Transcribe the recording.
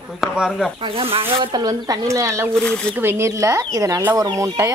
பாருங்க. மாங்காய் வத்தல் வந்து தண்ணியில் நல்லா ஊறிக்கிட்டு இருக்கு வெந்நீரில். இதை நல்லா ஒரு 3 டைம்.